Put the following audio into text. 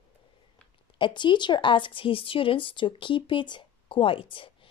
A teacher asked his students to keep it quiet.